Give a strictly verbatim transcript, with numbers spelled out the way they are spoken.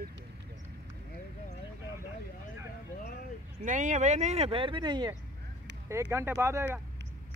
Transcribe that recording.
आएगा आएगा भाई, आएगा भाई। नहीं है भैया, नहीं है, फिर भी नहीं है, एक घंटे बाद आएगा।